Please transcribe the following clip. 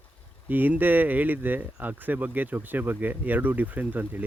ಈ ಹಿಂದೆ ಹೇಳಿದ್ದೆ ಅಗಸೆ ಬಗ್ಗೆ, ಚೊಗಚೆ ಬಗ್ಗೆ ಎರಡು ಡಿಫ್ರೆನ್ಸ್ ಅಂತೇಳಿ.